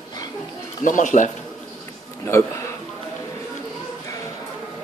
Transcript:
Not much left. Nope.